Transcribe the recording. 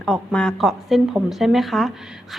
ออกมาเกาะเส้นผมใช่ไหมคะ